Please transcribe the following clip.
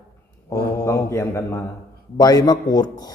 โอ้ ต้องเตรียมกันมา ใบมะกรูด